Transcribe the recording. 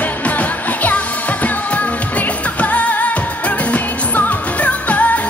Я хотела лишь с тобой провести часок другой.